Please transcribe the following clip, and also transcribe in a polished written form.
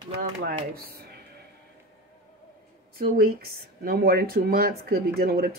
Love lives. 2 weeks, no more than 2 months. Could be dealing with a